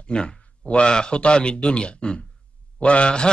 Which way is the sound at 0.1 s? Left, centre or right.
Left.